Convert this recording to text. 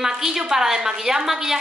Maquillo para desmaquillar maquillaje.